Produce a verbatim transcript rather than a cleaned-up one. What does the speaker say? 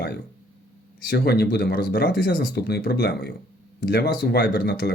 Сьогодні будемо розбиратися з наступною проблемою. Для вас у Viber на телефоні.